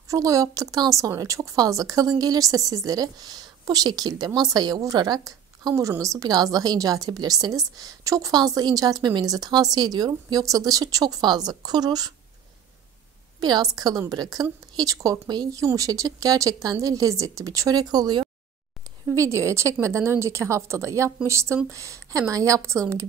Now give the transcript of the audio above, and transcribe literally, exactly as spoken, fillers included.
Rulo yaptıktan sonra çok fazla kalın gelirse sizlere bu şekilde masaya vurarak hamurunuzu biraz daha inceltebilirsiniz. Çok fazla inceltmemenizi tavsiye ediyorum. Yoksa dışı çok fazla kurur. Biraz kalın bırakın. Hiç korkmayın. Yumuşacık, gerçekten de lezzetli bir çörek oluyor. Videoya çekmeden önceki haftada yapmıştım. Hemen yaptığım gibi.